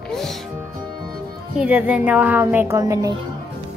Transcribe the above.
He doesn't know how to make lemonade.